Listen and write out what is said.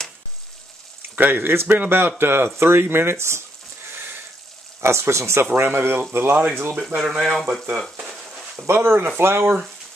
Okay, it's been about 3 minutes. I switched some stuff around. Maybe the lighting's a little bit better now, but the butter and the flour.